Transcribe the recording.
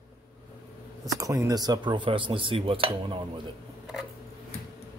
Let's clean this up real fast and let's see what's going on with it.